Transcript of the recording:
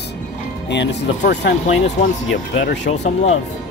And this is the first time playing this one, so you better show some love.